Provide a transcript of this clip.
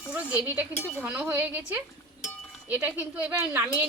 পুরো গ্রেভিটা কিন্তু ঘন হয়ে গেছে। এটা কিন্তু এবার নামিয়ে।